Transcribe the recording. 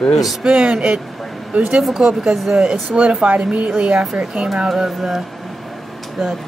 The spoon, it was difficult because it solidified immediately after it came out of the